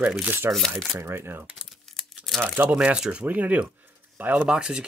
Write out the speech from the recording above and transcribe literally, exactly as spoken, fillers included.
Right, we just started the hype train right now. Uh, Double Masters. What are you gonna do? Buy all the boxes you